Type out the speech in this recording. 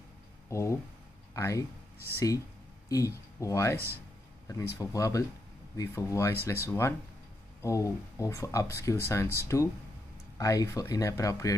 O, I, C, E, voice, that means for verbal, V for voiceless 1, O for obscure sounds 2, I for inappropriate.